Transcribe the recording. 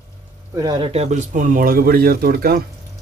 ഒരു അര table spoon മുളക് പൊടി ചേർത്ത് കൊടുക്കാം.